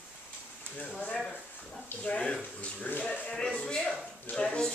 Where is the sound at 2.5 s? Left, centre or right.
Left.